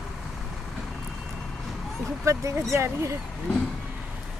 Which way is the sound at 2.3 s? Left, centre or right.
Right.